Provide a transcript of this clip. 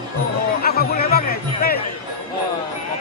โอ้โหเอาขอบคุณใครบ้างเนี่ยเต้ ก็ขอบ